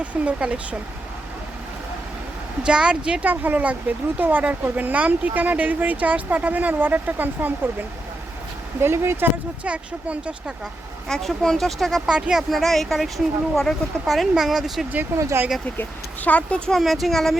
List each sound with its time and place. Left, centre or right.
0.0 s speech: centre
2.6 s speech: centre
8.8 s speech: right
9.6 s speech: centre
11.1 s speech: centre
12.0 s speech: centre
15.1 s speech: right
15.8 s speech: left
16.7 s speech: centre